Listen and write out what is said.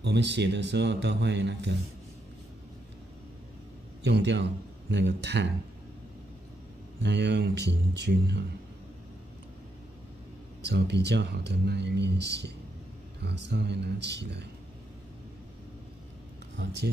我们写的时候都会用掉那个碳，那要用平均哈，找比较好的那一面写，好，稍微拿起来，好，接。